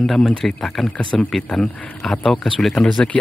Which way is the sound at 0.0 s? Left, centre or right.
Centre.